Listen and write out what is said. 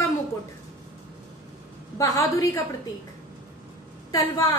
मुकुट, बहादुरी का प्रतीक, तलवार।